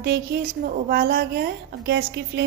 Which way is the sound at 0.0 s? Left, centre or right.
Right.